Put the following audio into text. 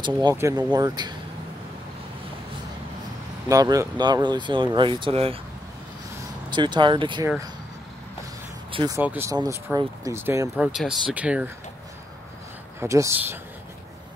To walk into work. Not really feeling ready today. Too tired to care. Too focused on these damn protests to care. I just